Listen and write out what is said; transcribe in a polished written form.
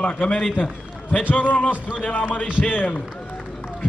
Că merită. Feciorul nostru de la Mărișel.